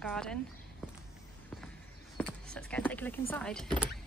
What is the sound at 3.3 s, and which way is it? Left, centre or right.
Speech, centre.